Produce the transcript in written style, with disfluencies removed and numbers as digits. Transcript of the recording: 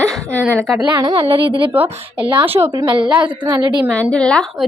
നിലക്കടലയാണ് നല്ല രീതിയിൽ ഇപ്പോൾ എല്ലാ ഷോപ്പിലും എല്ലായിടത്തും നല്ല ഡിമാൻഡുള്ള.